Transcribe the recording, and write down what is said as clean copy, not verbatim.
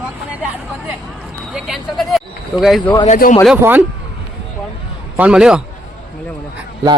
તો ગાઈસ જો, અરે જો મળ્યો ફોન, ફોન મળ્યો. લા.